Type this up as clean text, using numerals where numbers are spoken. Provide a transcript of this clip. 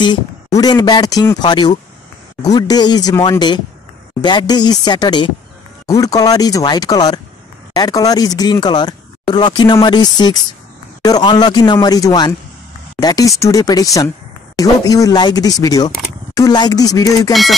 See, good and bad thing for you. Good day is Monday, bad day is Saturday. Good color is white color, bad color is green color. Your lucky number is 6, your unlucky number is 1. That is today prediction. I hope you like this video. If you like this video, you can